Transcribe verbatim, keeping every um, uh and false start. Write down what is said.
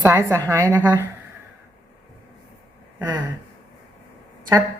สายสหายนะคะ อ่า ชัด